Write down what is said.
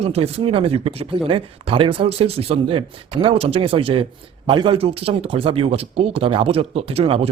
전투에서 승리를 하면서 698년에 발해를 세울 수 있었는데 당나라 전쟁에서 이제 말갈족 추장이 또 걸사비우가 죽고 그 다음에 대조영 아버지.